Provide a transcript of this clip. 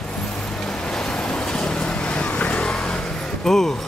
Ooh.